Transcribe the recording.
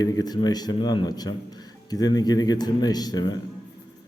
Geri getirme işlemini anlatacağım. Gideni geri getirme işlemi.